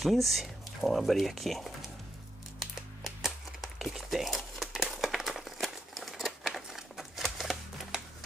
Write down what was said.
15. Vamos abrir aqui. O que que tem?